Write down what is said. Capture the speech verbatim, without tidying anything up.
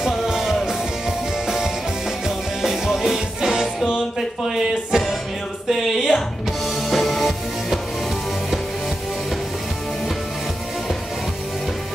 Don't pay for his sins, don't pay for his sins, me stay. Yeah.